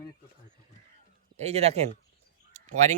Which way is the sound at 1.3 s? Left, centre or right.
Right.